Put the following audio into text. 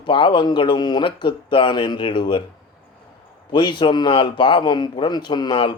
பாவங்களும் உனக்குத்தான் என்றிடுவர். பொய் சொன்னால் பாவம், புறம் சொன்னால்.